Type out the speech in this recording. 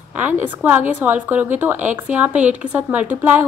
And इसको आगे solve करोगे तो x यहाँ पे 8 के साथ मल्टीप्लाई।